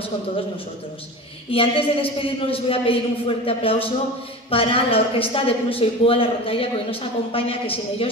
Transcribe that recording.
Con todos nosotros. Y antes de despedirnos les voy a pedir un fuerte aplauso para la Orquesta de Pulso y Púa, la rondalla que hoy nos acompaña, que sin ellos